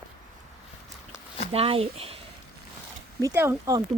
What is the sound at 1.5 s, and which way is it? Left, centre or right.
Speech, right.